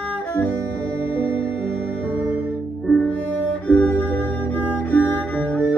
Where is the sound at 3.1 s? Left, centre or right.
Left.